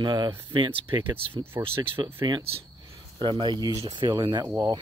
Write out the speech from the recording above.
Fence pickets for 6-foot fence that I may use to fill in that wall.